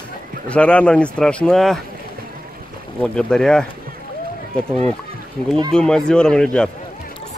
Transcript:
Жара нам не страшна. Благодаря этому голубым озерам, ребят.